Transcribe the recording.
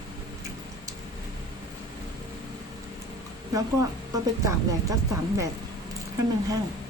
แล้วก็เอาไปตากแดดสัก3 แดดให้มันแห้ง